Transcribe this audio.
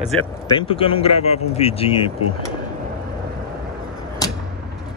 Fazia tempo que eu não gravava um vidinho aí, pô.